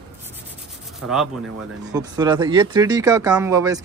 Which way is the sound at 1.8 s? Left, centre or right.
Centre.